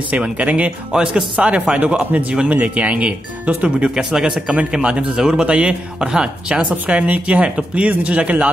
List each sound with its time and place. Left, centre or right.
0.1 s speech: right
0.9 s speech: centre